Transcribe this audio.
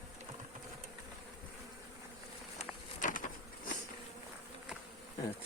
Evet.